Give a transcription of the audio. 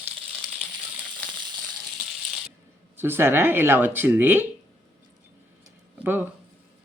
చూసారా, ఇలా వచ్చింది. అబ్బో.